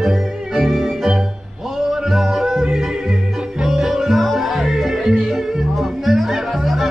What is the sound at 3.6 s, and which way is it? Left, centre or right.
Music, centre.